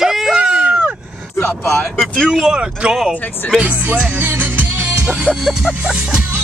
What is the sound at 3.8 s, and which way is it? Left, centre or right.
Music, right.